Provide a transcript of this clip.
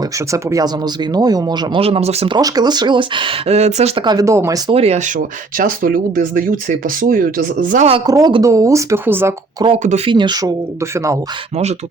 Якщо це пов'язано з війною, може, нам зовсім трошки лишилось. Це ж така відома історія, що часто люди здаються і пасують за крок до успіху, за крок до фінішу, до фіналу. Може, тут.